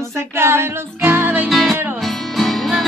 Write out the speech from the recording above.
Se acaben los caballeros.